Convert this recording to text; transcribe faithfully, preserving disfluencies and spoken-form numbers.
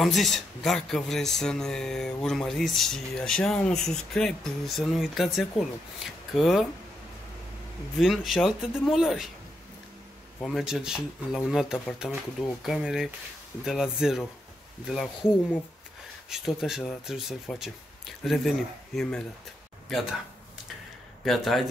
Am zis, dacă vreți să ne urmăriți și așa, un subscribe, să nu uitați acolo, că vin și alte demolări. Vom merge și la un alt apartament cu două camere, de la zero, de la home și tot așa trebuie să-l facem. Revenim imediat. Gata. Gata, haide.